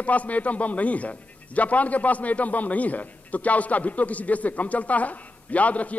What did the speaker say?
पास में atom bomb नहीं है, जापान के पास में एटम बम नहीं है, तो क्या उसका वीटो किसी देश से कम चलता है? याद रखिए।